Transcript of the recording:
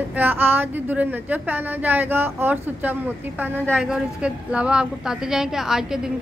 आज दुर्रे नजफ पहना जाएगा और सुच्चा मोती पहना जाएगा। और इसके अलावा आपको बताते जाएं कि आज के दिन।